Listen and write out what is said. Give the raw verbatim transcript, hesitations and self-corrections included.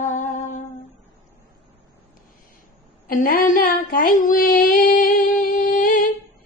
အနန္တဂိုင်းဝင်။